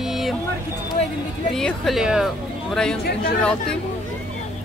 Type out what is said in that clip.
И приехали в район Инжиралты.